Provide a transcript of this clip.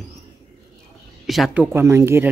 Já tô com a mangueira